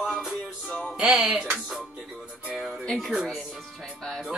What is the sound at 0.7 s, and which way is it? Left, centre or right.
Music, left.